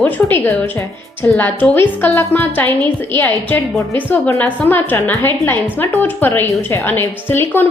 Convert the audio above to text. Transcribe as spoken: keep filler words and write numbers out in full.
છૂટી ગયો છે. છેલ્લા ચોવીસ કલાકમાં ચાઇનીઝ એઆઈ ચેટબોટ વિશ્વભરના સમાચારના હેડલાઇન્સમાં ટોચ પર રહ્યું છે અને સિલિકોન.